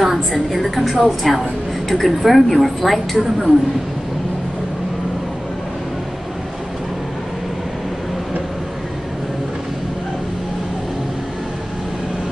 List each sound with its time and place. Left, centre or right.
0.0 s a woman's voice: centre